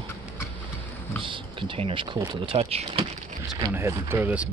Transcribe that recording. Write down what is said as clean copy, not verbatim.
This container's cool to the touch. Let's go ahead and throw this